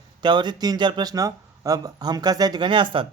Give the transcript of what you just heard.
त्यावरती 3-4 प्रश्न हमखास या ठिकाणी असतात.